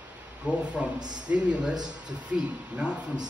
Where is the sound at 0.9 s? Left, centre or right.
Right.